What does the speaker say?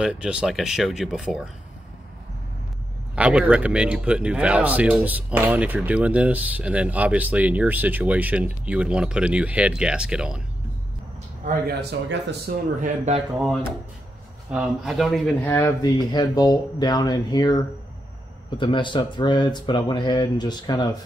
Just like I showed you before. I would recommend you put new valve seals on if you're doing this, and then obviously in your situation, you would want to put a new head gasket on. All right guys, so I got the cylinder head back on. I don't even have the head bolt down in here with the messed up threads, but I went ahead and just kind of